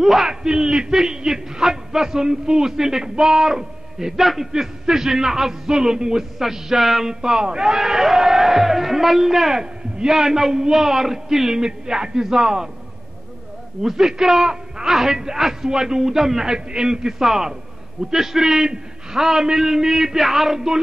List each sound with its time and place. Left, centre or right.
0.0 s a man's voice: centre
0.3 s a sound: centre
0.9 s a man's voice: centre
4.2 s a man's voice: centre
4.5 s a man's voice: centre
6.3 s a man's voice: centre
7.1 s speech: right
7.7 s a man's voice: centre
13.8 s a man's voice: centre
17.2 s a man's voice: centre
20.5 s speech: centre